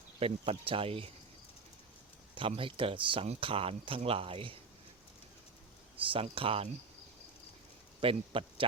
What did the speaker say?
เป็นปัจจัย ทำให้เกิดสังขารทั้งหลาย สังขาร เป็นปัจจัย